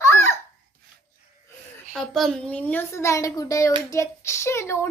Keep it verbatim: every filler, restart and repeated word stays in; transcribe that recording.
അപ്പം മിന്നൂസ് താണ്ട കൂട്ടുകാർ ഒരു രക്ഷയില്ല.